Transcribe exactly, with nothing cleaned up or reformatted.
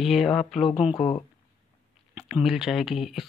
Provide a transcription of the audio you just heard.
ये आप लोगों को मिल जाएगी। इस।